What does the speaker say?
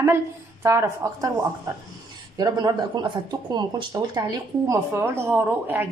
تعرف أكتر وأكتر. يا رب النهارده أكون افدتكم وما اكونش طولت عليكم. مفعولها رائع.